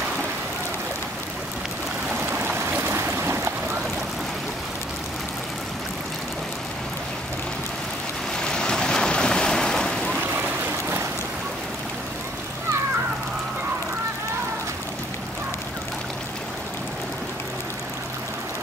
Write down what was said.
(no speech)